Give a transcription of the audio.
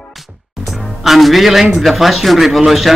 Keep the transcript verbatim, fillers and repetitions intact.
Unveiling the Fashion Revolution.